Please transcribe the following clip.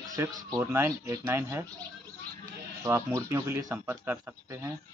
664989 है। तो आप मूर्तियों के लिए संपर्क कर सकते हैं।